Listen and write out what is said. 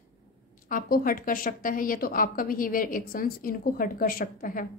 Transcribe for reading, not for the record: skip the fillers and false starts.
आपको हर्ट कर सकता है या तो आपका बिहेवियर एक्शंस इनको हर्ट कर सकता है।